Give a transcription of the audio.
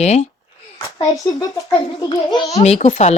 పరిశుద్ధత కలుగుటయే మీకు.